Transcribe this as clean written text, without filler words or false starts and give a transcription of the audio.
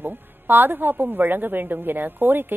பாதுகாப்பும் வழங்க வேண்டும் என கோரிக்கை.